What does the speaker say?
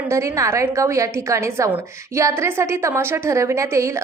पंढरी नारायणगाव या ठिकाणी जाऊन यात्रेसाठी तमाशा ठरविण्यात येईल.